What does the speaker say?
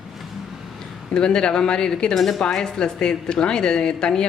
இது வந்து ரவை மாதிரி இருக்குது. இதை வந்து பாயசத்தில் சேர்த்துக்கலாம். இதை தனியாக.